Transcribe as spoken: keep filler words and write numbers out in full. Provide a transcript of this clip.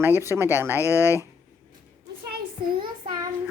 นายยิบซื้อมาจากไหนเอ่ย ไม่ใช่ซื้อสั่ง